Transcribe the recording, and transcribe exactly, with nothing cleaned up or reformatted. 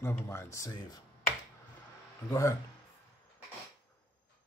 Never mind, save. Go ahead.